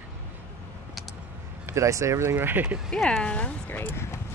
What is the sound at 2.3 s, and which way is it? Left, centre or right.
Speech, right.